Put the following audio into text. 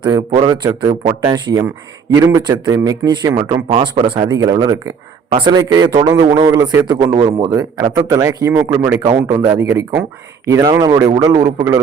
புரதச்சத்து, பொட்டாசியம், இரும்புச்சத்து, மெக்னீசியம் மற்றும் பாஸ்பரஸ் அதிக அளவில் இருக்குது. பசலைக்கீரையை தொடர்ந்து உணவுகளை சேர்த்து கொண்டு வரும்போது ரத்தத்தில் ஹீமோகுளோபினுடைய கவுண்ட் வந்து அதிகரிக்கும். இதனால் நம்மளுடைய உடல் உறுப்புகள்.